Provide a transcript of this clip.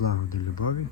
Злагоди, любові.